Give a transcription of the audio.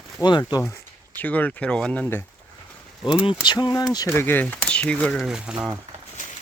오늘 또 칡을 캐러 왔는데 엄청난 세력의 칡을 하나.